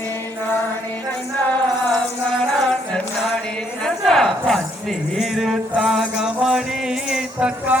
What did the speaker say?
நானே நன்னா நானா நன்னானே நன்னா. தண்ணீர் தாகமடி தக்கா.